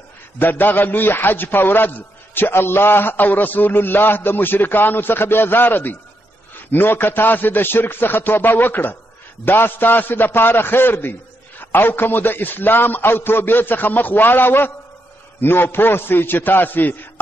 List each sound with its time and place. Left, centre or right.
0.4 s a man's voice: left